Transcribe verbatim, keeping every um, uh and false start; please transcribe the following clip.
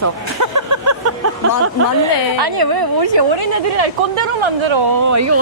맞, 맞네. 아니, 왜 옷이 어린애들이랑 꼰대로 만들어? 이거.